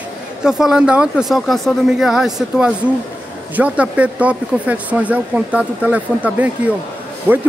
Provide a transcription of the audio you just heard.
Tô falando da onde, pessoal? Caçador do Miguel Arraes, setor azul. JP Top Confecções é o contato, o telefone tá bem aqui, ó.